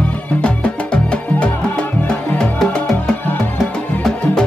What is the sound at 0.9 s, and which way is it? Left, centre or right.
Music, centre.